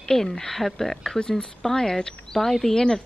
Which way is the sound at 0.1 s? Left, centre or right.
Centre.